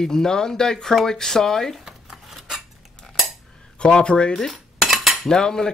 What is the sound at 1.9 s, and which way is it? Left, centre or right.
Keys jangling, centre.